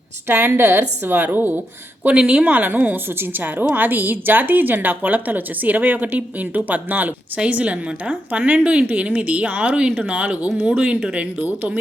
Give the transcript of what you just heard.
Standards వారు కొన్ని నియమాలను సూచించారు. అది జాతీయ జెండా కొలతలు వచ్చేసి 21 × 14 సైజులు అనమాట. 12 × 8, 6 × 4, 3 × 2, 9.